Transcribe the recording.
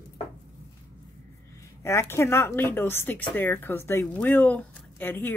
And I cannot leave those sticks there because they will adhere.